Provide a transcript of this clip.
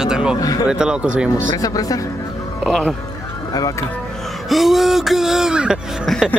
Yo tengo. Ahorita lo conseguimos. Presta, presta. Oh. Ahí va acá.